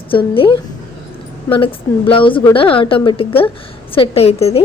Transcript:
వస్తుంది. మనకు బ్లౌజ్ కూడా ఆటోమేటిక్గా సెట్ అవుతుంది.